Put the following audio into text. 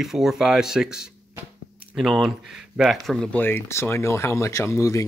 4, 5, 6, and on back from the blade, so I know how much I'm moving.